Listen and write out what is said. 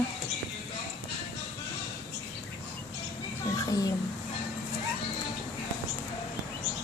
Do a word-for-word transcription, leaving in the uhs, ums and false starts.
เป็นครีม